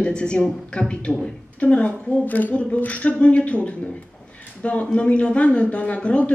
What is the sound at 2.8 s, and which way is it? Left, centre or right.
Speech, left.